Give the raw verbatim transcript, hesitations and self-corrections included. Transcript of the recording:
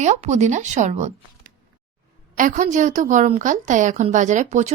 পুদিনার শরবত। এখন যেহেতু গরমকাল, তাই এখন বাজারে প্রচুর।